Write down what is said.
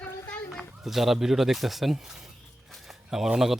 তো যারা ভিডিওটা দেখতেছেন, আমার অনাগত।